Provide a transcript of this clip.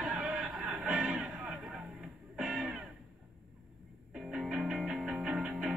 (no speech)